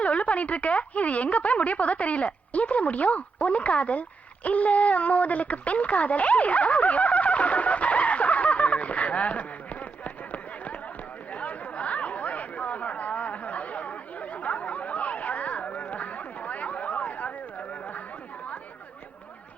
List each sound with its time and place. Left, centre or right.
0.0 s speech: left
4.4 s a sound: left
11.3 s chatter: left